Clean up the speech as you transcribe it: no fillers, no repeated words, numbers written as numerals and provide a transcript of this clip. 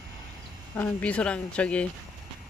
아, 미소랑 저기.